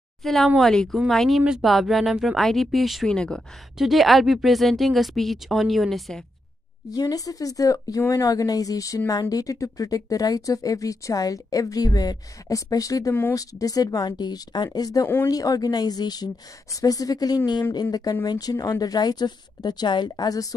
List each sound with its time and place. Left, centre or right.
0.2 s speech: centre
3.1 s speech: centre
3.7 s speech: centre
6.9 s a woman's voice: left